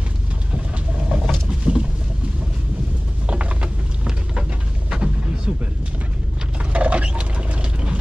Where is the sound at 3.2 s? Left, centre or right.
Right.